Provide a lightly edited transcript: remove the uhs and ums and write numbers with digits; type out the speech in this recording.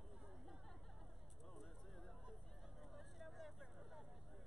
Oh, that's it.